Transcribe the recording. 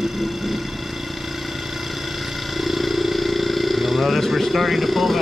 You'll notice we're starting to pull